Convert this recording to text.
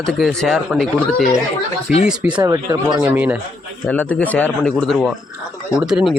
எல்லாத்துக்கும் ஷேர் பண்ணி கொடுத்துட்டு பீஸ் பீஸாக வெட்ட போகிறோங்க மீனை. எல்லாத்துக்கும் ஷேர் பண்ணி கொடுத்துருவோம். கொடுத்துட்டு நீங்கள்.